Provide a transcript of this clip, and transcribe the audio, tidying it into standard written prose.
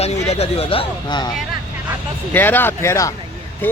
आणि उद्याचा दिवस. हा, फेरा फेरा.